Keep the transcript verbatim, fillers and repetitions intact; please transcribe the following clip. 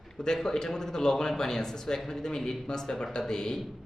তো দেখো, এটার মধ্যে কিন্তু লবণের পানি আছে। সো এখানে যদি আমি লিটমাস পেপারটা দেই।